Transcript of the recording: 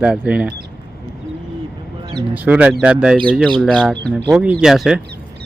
ઝીણા. અને સુરજ દાદા એ જો ઓલા આખને પોગી ગયા છે.